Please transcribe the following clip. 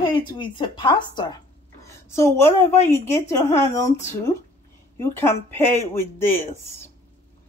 Pair it with a pasta. So whatever you get your hand onto, you can pair it with this.